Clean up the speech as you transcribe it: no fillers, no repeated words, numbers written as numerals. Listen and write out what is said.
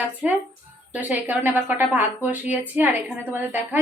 আছে, তো সেই কারণে আবার কটা ভাত বসিয়েছি। আর এখানে তোমাদের দেখাই।